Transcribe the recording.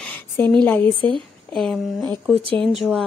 সেমই লাগিছে, একো চেঞ্জ হোৱা।